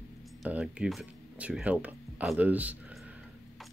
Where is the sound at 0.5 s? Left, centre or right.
Right.